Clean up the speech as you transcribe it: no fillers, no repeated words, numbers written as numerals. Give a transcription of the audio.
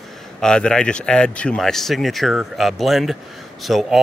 that I just add to my signature blend. So